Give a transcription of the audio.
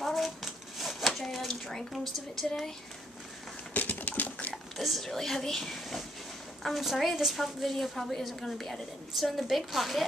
Bottle, which I like drank most of it today. Oh crap, this is really heavy. I'm sorry, this video probably isn't going to be edited. So in the big pocket,